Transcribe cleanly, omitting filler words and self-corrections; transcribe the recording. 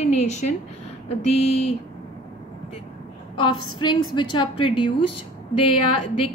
Pollination, the offsprings which are produced, they